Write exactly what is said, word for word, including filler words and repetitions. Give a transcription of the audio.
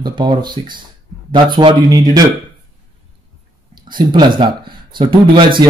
The power of six. That's what you need to do. Simple as that. So two divides here.